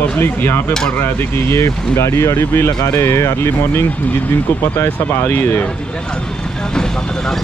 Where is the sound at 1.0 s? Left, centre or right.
Left.